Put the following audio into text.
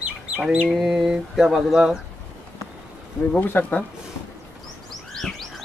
आणि त्या बाजूला तुम्ही बघू शकता.